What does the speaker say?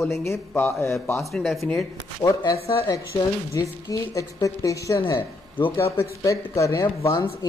बोलेंगे past indefinite. और ऐसा एक्शन जिसकी एक्सपेक्टेशन है, जो कि आप एक्सपेक्ट कर रहे हैं वंस।